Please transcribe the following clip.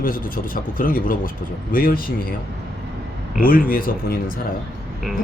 그래서도 저도 자꾸 그런 게 물어보고 싶어져. 왜 열심히 해요? 뭘 위해서 본인은 살아요?